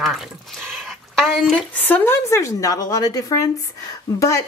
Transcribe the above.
And sometimes there's not a lot of difference, but